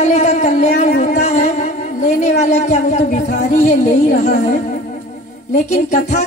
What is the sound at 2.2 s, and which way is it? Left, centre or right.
Speech, left.